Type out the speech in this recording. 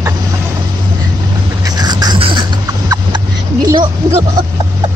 Gilugo.